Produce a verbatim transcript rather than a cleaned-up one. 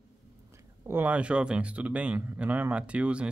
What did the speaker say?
Olá, jovens, tudo bem? Meu nome é Matheus e.